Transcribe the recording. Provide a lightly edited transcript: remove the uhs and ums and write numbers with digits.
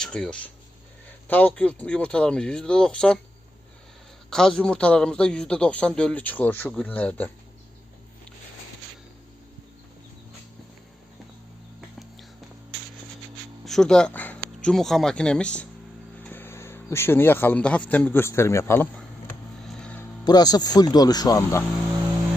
Çıkıyor. Tavuk yumurtalarımız %90. Kaz yumurtalarımız da %90 döllü çıkıyor şu günlerde. Şurada cumuka makinemiz. Işığını yakalım da hafiften bir gösterim yapalım. Burası full dolu şu anda.